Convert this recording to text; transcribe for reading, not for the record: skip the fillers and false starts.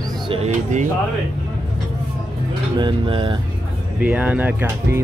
سعيدي من فيانا كافي.